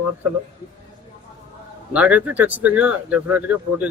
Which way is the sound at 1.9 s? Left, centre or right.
Centre.